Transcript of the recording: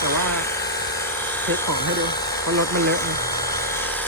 แต่ว่า เช็คของให้ดูเพราะรถมันเลอะไง